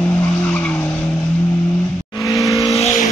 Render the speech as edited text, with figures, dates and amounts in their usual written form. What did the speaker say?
(no speech)